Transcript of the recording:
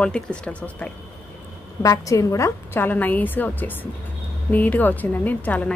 Quality crystals వస్తాయి. Back chain కూడా చాలా నైస్గా వచ్చేసింది, నీట్గా వచ్చిందండి, చాలా.